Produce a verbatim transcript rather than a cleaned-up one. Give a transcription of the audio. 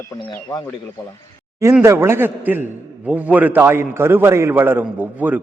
பண்ணுங்க. வாங்க வீடியோக்குள்ள போகலாம். இந்த உலகத்தில் ஒவ்வொரு தாயின் கருவறையில் வளரும் ஒவ்வொரு.